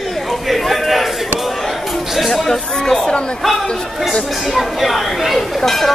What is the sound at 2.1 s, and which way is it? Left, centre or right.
Chatter, centre.